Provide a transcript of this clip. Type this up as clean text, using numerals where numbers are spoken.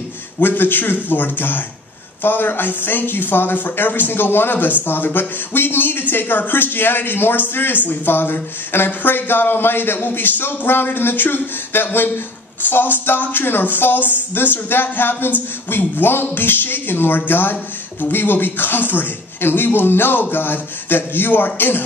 With the truth, Lord God. Father, I thank you, Father, for every single one of us, Father. But we need to take our Christianity more seriously, Father. And I pray, God Almighty, that we'll be so grounded in the truth that when false doctrine or false this or that happens, we won't be shaken, Lord God, but we will be comforted. And we will know, God, that you are in us.